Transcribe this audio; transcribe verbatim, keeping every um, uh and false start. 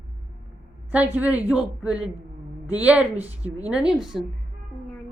Sanki böyle yok böyle değermiş gibi. İnanıyor musun? İnanıyorum.